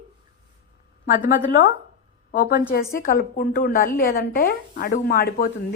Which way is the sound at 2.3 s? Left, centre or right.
Left.